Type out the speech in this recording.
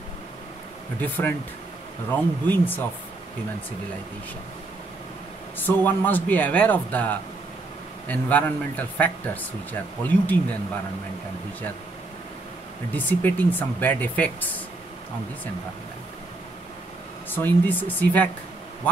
Different wrongdoings of human civilization. So one must be aware of the environmental factors which are polluting the environment and which are dissipating some bad effects on this environment. So in this CVAC